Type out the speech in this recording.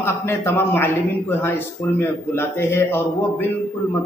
अपने तमाम मुअल्लिमीन को यहाँ स्कूल में बुलाते हैं और वो बिल्कुल।